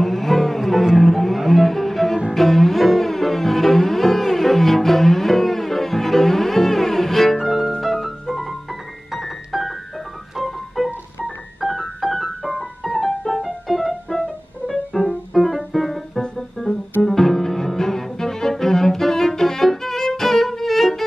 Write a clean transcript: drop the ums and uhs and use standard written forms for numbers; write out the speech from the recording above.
(no speech)